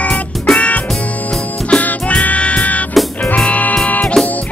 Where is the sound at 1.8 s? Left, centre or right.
Left.